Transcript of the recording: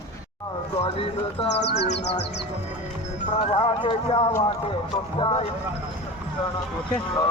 स्वाधीनता प्रभातेच्या वाटे तुमच्या. ओके.